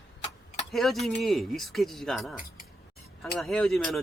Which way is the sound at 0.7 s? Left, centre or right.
Centre.